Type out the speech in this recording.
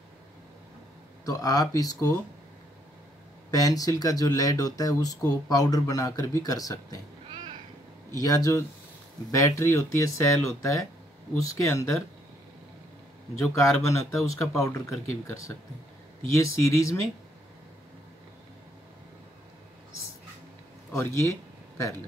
तो आप इसको पेंसिल का जो लेड होता है उसको पाउडर बनाकर भी कर सकते हैं, या जो बैटरी होती है, सेल होता है, उसके अंदर जो कार्बन होता है उसका पाउडर करके भी कर सकते हैं। ये सीरीज में और ये पैरेलल।